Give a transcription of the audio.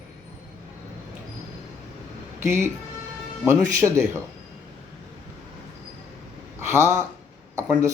की मनुष्यदेह हा आपण जसं.